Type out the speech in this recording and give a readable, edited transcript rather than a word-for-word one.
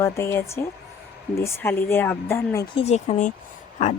গেছে। দিয়ে শালিদের আবদার নাকি যেখানে হাত।